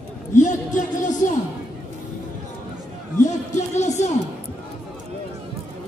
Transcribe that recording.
Yakka qilasan. Yakka qilasan.